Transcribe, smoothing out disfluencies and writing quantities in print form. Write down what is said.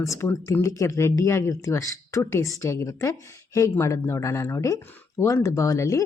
Spoon ತಿನ್ನಲಿಕ್ಕೆ ರೆಡಿಯಾಗಿರ್ತೀವಿ, ಅಷ್ಟು ಟೇಸ್ಟಿಯಾಗಿರುತ್ತೆ. ಹೇಗೆ ಮಾಡೋದು ನೋಡೋಣ ನೋಡಿ. ಒಂದು ಬೌಲಲ್ಲಿ.